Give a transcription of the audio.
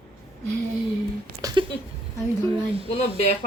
আমি ধরাই। কোনো ব্যাপার।